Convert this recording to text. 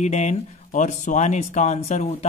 Dane और स्वान इसका answer होता।